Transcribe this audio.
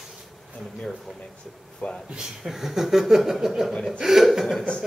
And a miracle makes it flat when it's.